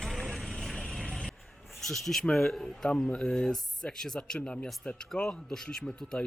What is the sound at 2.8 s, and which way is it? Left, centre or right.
Speech, left.